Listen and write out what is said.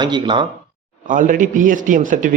வாங்கிக்கலாம். Already PSTM certificate.